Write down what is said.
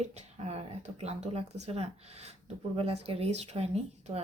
আর এত ক্লান্ত লাগতেছে না, দুপুরবেলা আজকে রেস্ট হয়নি তো।